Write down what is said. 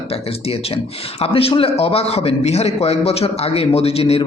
Package দিয়েছেন। আপনি শুনলে অবাক হবেন, বিহারে কয়েক বছর আগে মোদিজি।